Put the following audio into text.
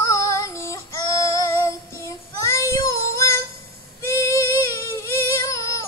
الصالحات فيوفيهم.